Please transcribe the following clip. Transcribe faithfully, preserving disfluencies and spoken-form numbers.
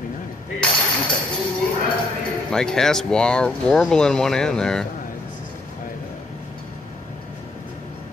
Mike Hess war warbling one in there.